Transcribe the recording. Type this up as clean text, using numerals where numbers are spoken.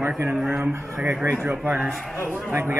Working in the room. I got great drill partners. I think we